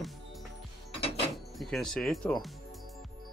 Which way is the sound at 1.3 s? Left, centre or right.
Centre.